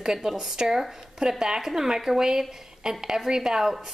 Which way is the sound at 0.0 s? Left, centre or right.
Centre.